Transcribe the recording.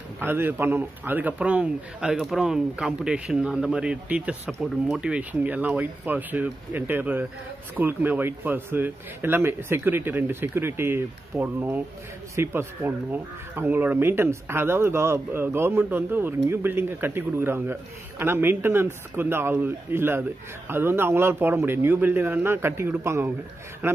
அது பண்ணணும். அதுக்கப்புறம் காம்படிஷன், அந்த மாதிரி teachers support, motivation எல்லாம், white wash, entire ஸ்கூலுக்குமே white wash எல்லாமே, செக்யூரிட்டி, ரெண்டு செக்யூரிட்டி போடணும், ஸ்வீப்பர்ஸ் போடணும், அவங்களோட மெயின்டெனன்ஸ். அதாவது கவர்மெண்ட் வந்து ஒரு நியூ பில்டிங்கை கட்டி கொடுக்குறாங்க, ஆனால் மெயின்டெனன்ஸ்க்கு வந்து ஆள் இல்லாது. அது வந்து அவங்களால போட முடியாது. நியூ பில்டிங் வேணால் கட்டி கொடுப்பாங்க அவங்க, ஆனால்.